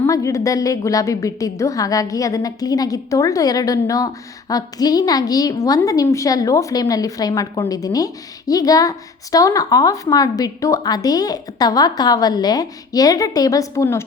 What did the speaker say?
ನಮ್ಮ ಗಿಡದಲ್ಲೇ ಗುಲಾಬಿ ಬಿಟ್ಟಿದ್ದು, ಹಾಗಾಗಿ ಅದನ್ನು ಕ್ಲೀನಾಗಿ ತೊಳೆದು ಎರಡನ್ನು ಕ್ಲೀನಾಗಿ 1 ನಿಮಿಷ ಲೋ ಫ್ಲೇಮ್ನಲ್ಲಿ ಫ್ರೈ ಮಾಡ್ಕೊಂಡಿದ್ದೀನಿ. ಈಗ ಸ್ಟವ್ನ ಆಫ್ ಮಾಡಿಬಿಟ್ಟು ಅದೇ ತವಾ ಕಾವಲ್ಲೇ 2 ಟೇಬಲ್ ಸ್ಪೂನಷ್ಟು.